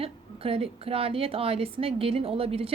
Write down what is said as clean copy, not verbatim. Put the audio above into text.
Kraliyet ailesine gelin olabilecek.